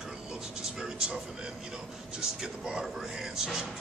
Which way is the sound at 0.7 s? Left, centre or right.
Centre.